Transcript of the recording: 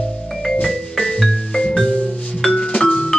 (no speech)